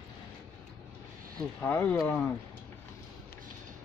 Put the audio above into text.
Phải rồi.